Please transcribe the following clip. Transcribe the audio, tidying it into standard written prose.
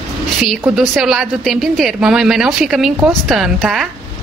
Fico do seu lado o tempo inteiro, mamãe, mas não fica me encostando, tá?